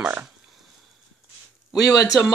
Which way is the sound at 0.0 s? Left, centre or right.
Centre.